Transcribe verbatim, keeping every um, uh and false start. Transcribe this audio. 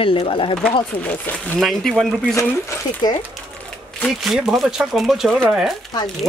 मिलने वाला है। बहुत सुंदर sir, Ninety one rupees only. ठीक है। एक ये बहुत अच्छा कॉम्बो चल रहा है। हाँ जी।